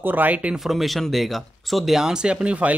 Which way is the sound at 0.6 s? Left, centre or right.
Centre.